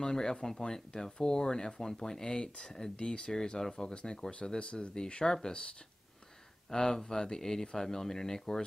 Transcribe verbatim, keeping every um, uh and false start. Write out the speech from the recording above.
Millimeter f one point four and f one point eight D series autofocus Nikkor. So this is the sharpest of uh, the eighty-five millimeter Nikkors.